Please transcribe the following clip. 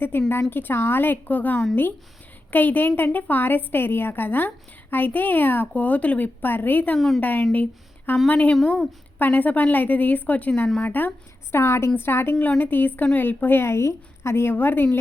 తినడానికి చాలా ఎక్కువగా ఉంది. ఇంకా ఇదేంటంటే ఫారెస్ట్ ఏరియా కదా, అయితే కోతులు విపరీతంగా ఉంటాయండి. అమ్మనేమో పనస పండ్లు అయితే తీసుకొచ్చిందనమాట. స్టార్టింగ్లోనే తీసుకొని వెళ్ళిపోయాయి. అది ఎవరు తినలేదు.